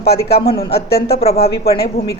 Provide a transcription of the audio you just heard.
संपादिका म्हणून अत्यंत प्रभावीपणे भूमिका.